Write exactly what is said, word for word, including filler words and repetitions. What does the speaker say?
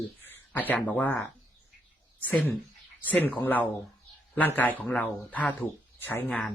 อาจารย์บอกว่า เส้นเส้นของเรา ร่างกายของเราถ้าถูกใช้งาน